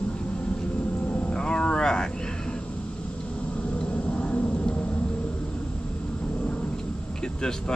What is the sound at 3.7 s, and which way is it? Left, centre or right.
Vehicle, left.